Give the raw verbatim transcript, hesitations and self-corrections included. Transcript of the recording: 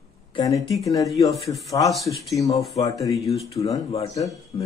Kinetic energy of a fast stream of water is used to run water.